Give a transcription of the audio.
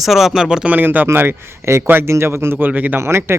এছাড়াও আপনার বর্তমানে কিন্তু আপনার এই কয়েকদিন যাবত কিন্তু কোয়েল পাখির দাম অনেকটাই।